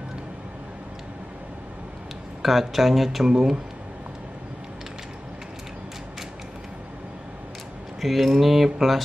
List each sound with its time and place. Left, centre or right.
2.4 s speech: centre
3.3 s speech: centre
8.0 s speech: centre